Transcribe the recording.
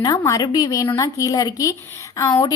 மறுபடியும் வேணும்னா கீழே இறக்கி ஓட்டி.